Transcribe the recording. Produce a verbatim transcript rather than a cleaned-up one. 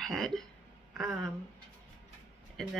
Head. Um, and